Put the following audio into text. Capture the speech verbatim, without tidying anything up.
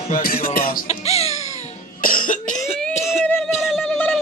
Back to the last.